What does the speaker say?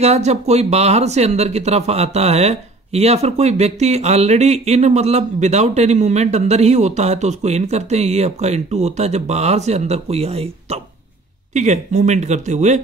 जब कोई बाहर से अंदर की तरफ आता है या फिर कोई व्यक्ति ऑलरेडी इन मतलब without any movement अंदर ही होता है तो उसको इन करते हैं। ये आपका इनटू होता है जब बाहर से अंदर कोई आए तब, ठीक है, मूवमेंट करते हुए।